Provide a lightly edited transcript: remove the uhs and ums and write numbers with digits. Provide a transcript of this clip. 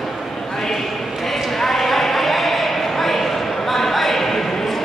Ahí, eso, ahí, ahí, ahí, ahí, ahí. Vale, ahí.